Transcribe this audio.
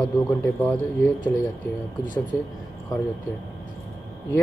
2 घंटे बाद ये चले जाते हैं, आपके जिस्म से खारिज होते हैं। ये।